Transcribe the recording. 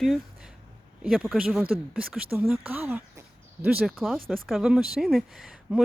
Я покажу вам тут безкоштовна кава. Дуже класно, з кавомашини.